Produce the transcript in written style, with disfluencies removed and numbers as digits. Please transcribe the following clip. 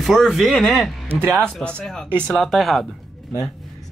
For ver, né, entre aspas, esse lado tá errado, né?